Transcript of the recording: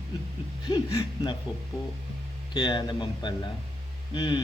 Naku po. Kaya naman pala.